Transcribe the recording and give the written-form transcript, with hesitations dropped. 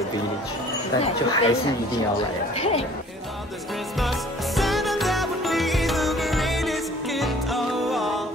Village，但就还是一定要来啊。 This Christmas, Santa, that would be the greatest gift of all.